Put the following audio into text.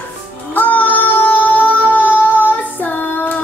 Awesome.